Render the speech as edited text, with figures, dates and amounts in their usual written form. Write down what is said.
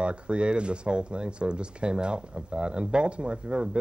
created this whole thing sort of just came out of that. And Baltimore, if you've ever been